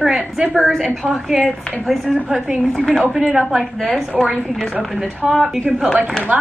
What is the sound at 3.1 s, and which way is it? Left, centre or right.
Speech, centre.